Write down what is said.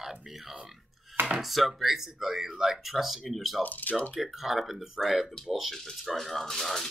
Padme Hum. So basically, like, trusting in yourself, don't get caught up in the fray of the bullshit that's going on around you.